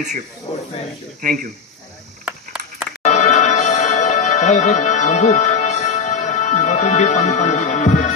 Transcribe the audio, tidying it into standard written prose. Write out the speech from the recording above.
Thank you.